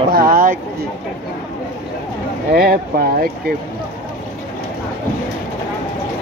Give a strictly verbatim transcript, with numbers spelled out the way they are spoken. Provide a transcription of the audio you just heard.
Paki. Eh, paki.